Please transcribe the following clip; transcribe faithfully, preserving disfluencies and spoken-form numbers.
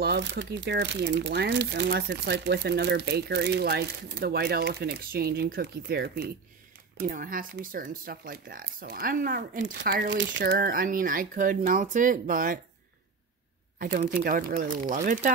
Love Cookie Therapy and blends unless it's like with another bakery like the White Elephant Exchange and Cookie Therapy. You know, it has to be certain stuff like that. So I'm not entirely sure. I mean, I could melt it, but I don't think I would really love it that